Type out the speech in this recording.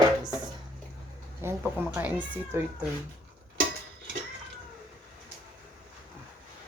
Guys. Yan po, kumakain si Toy Toy.